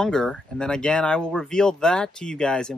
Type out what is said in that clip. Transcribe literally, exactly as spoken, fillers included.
And then again, I will reveal that to you guys.